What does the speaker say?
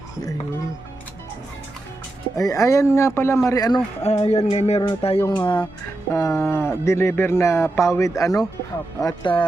Ayun. Ay, ayan nga pala Mari, ano, ayan nga meron na tayong deliver na pawid ano at.